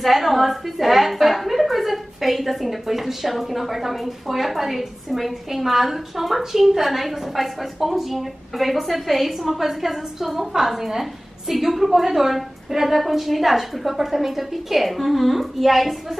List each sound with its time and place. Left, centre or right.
0.0 s a woman's voice: centre